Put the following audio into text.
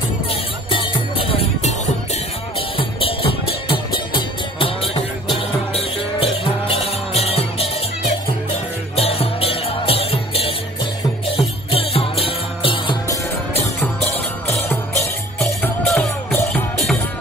Hare Krishna, Hare Krishna, Krishna Krishna, Hare Hare, Hare Rama, Hare Rama.